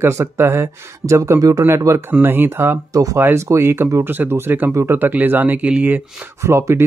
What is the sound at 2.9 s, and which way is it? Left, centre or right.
Speech, right.